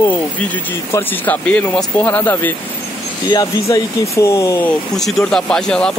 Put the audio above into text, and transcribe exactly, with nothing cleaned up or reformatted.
Vídeo de corte de cabelo, umas porra nada a ver. E avisa aí quem for curtidor da página lá.